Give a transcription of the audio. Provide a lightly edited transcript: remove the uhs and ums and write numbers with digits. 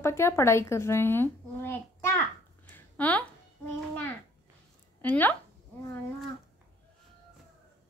पापा क्या पढ़ाई कर रहे हैं? बेटा। हाँ? मीना। ना?